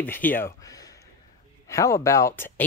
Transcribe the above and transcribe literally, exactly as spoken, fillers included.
Video. How about